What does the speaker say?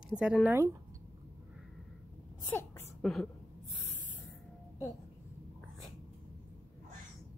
Is that a 9? 6. Mm-hmm.